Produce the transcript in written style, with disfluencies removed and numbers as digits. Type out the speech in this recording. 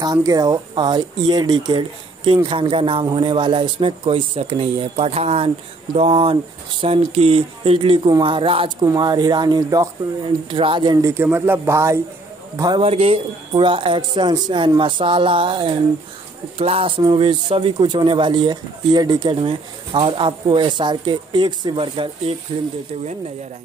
थाम के रहो और ये डिकेड किंग खान का नाम होने वाला है, इसमें कोई शक नहीं है। पठान, डॉन, सनकी, idli Kumar, Rajkumar Hirani, doctor Raj and DK, मतलब भाई भर भर के पूरा action and masala and class movies सभी कुछ होने वाली है ये डिकेड में। और आपको SRK एक से बढ़कर एक फिल्म देते हुए नजर आएंगे।